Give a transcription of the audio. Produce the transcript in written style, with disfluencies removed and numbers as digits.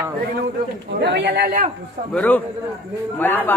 भैया ले ले गुरु।